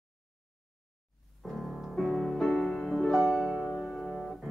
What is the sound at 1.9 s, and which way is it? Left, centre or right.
Music, centre.